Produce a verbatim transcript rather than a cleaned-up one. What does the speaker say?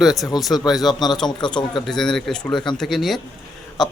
রয়েছে হোলসেল প্রাইসও আপনারা চমৎকার চমৎকার ডিজাইনের এই ক্রেস্টগুলো এখান থেকে নিয়ে।